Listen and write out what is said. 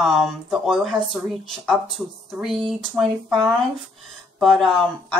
The oil has to reach up to 325, but I